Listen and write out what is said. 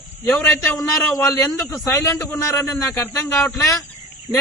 ఎవరైతే ఉన్నారో వాళ్ళు ఎందుకు సైలెంట్గా ఉన్నారని నాకు అర్థం కావట్లే.